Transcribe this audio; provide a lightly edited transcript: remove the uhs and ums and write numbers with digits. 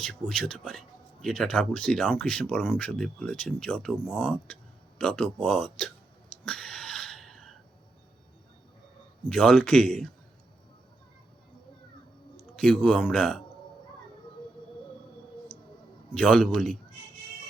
পৌঁছতে পারে, যেটা ঠাকুর শ্রী রামকৃষ্ণ পরমহংসদেব বলেছেন, যত মত তত পথ। জলকে কেউ কেউ আমরা জল বলি।